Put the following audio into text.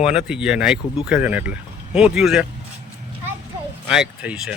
નથી ગયા ને આંખું દુખે છે ને એટલે. શું થયું છે? આંખ થઈ છે.